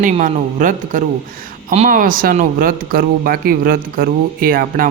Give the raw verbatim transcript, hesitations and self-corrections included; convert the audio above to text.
પૂર્ણિમાનું વ્રત કરવું, અમાવસ્યાનું વ્રત કરવું, બાકી વ્રત કરવું એ આપણા.